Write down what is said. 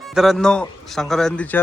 मित्रांनो, संक्रांतीच्या.